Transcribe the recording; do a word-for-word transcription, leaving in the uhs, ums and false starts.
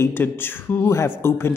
To have opened.